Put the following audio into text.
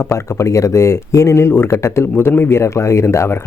பார்க்கப்படுகிறது. ஏனெனில் ஒரு கட்டத்தில் முதன்மை வீரர்களாக இருந்த அவர்கள்.